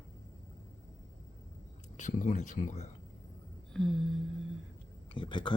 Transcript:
중고네, 중고야. 이게 백화.